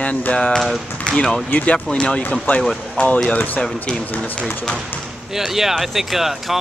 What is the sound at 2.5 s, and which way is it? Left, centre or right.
Speech, left.